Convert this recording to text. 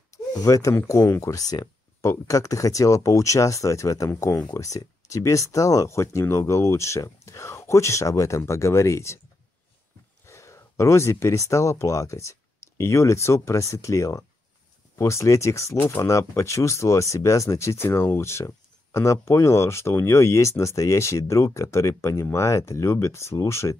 В этом конкурсе? Как ты хотела поучаствовать в этом конкурсе? Тебе стало хоть немного лучше? Хочешь об этом поговорить? Рози перестала плакать. Ее лицо просветлело. После этих слов она почувствовала себя значительно лучше. Она поняла, что у нее есть настоящий друг, который понимает, любит, слушает.